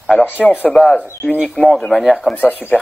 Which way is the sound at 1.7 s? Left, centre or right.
Centre.